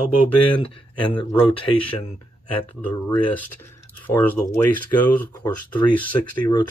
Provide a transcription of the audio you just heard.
Elbow bend and rotation at the wrist. As far as the waist goes, of course, 360 rotation.